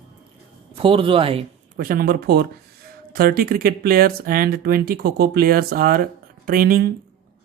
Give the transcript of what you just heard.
4 जो आहे, question number 4, 30 cricket players and 20 kho kho players are training.